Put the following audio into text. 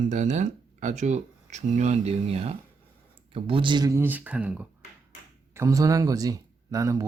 한다는 아주 중요한 내용이야. 그러니까 무지를 인식하는 거. 겸손한 거지. 나는.